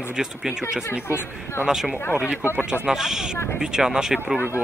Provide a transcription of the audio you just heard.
25 uczestników. Na naszym Orliku podczas bicia naszej próby było